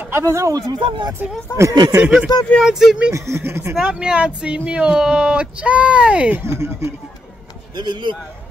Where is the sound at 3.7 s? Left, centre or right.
Centre.